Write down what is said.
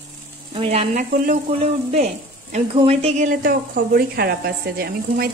আমি রান্না করলেও কোলে উঠবে, আমি ঘুমাইতে গেলে তো খবরই খারাপ আছে যে আমি ঘুমাইতে।